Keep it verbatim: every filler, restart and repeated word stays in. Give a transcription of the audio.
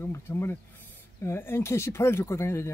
전번에 엔케이 십팔을 줬거든요. 이게.